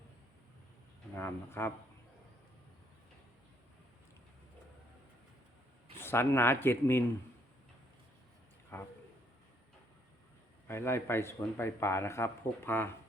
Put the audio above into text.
งามนะครับ สันหนา7 มิล ครับ ไปไล่ไปสวนไปป่านะครับ พกพา